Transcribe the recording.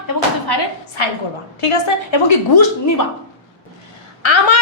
এবং তুমি ফাইলে সাইন করবা, ঠিক আছে? এবং কি ঘুষ নিবা। আমার।